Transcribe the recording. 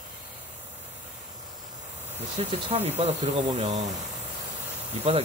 실제 차 밑바닥 들어가 보면 밑바닥.